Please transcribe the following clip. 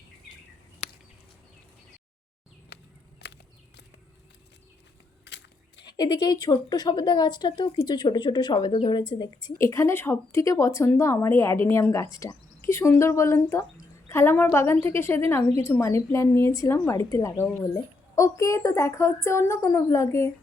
এদিকে এই ছোট্ট সবেদা গাছটাতেও কিছু ছোট ছোট সবেদা ধরেছে দেখছি। এখানে সব থেকে পছন্দ আমার এই অ্যাডেনিয়াম গাছটা, কি সুন্দর বলুন তো। খালামার বাগান থেকে সেদিন আমি কিছু মানি প্ল্যান্ট নিয়েছিলাম বাড়িতে লাগাবো বলে। ওকে, তো দেখা হচ্ছে অন্য কোনো ব্লগে।